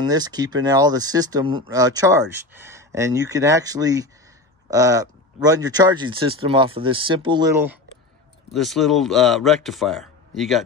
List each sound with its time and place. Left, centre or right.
0.1 s speech: centre